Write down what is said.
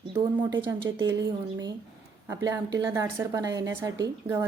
2 मोठे चमचे तेल घेऊन मी आपल्या आमटीला दाटसरपणा येण्यासाठी गव्हाचं.